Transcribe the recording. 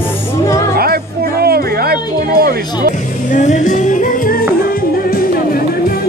Aj ponovi, aj ponovi.